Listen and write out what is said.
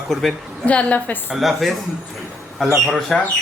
করবেন। আল্লাহ হাফেজ। আল্লাহ হাফেজ, আল্লাহ ভরসা।